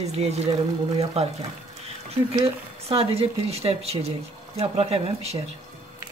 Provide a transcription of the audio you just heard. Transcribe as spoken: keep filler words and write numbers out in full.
İzleyicilerim bunu yaparken. Çünkü sadece pirinçler pişecek. Yaprak hemen pişer.